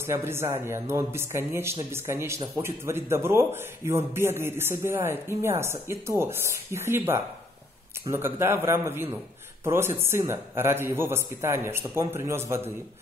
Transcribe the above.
Обрезания, но он бесконечно, бесконечно хочет творить добро, и он бегает и собирает и мясо, и то, и хлеба. Но когда Авраам Авину просит сына ради его воспитания, чтобы он принес воды,